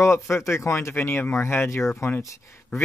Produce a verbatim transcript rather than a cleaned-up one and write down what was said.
Roll up, flip three coins. If any of them are heads, your opponent's reveal.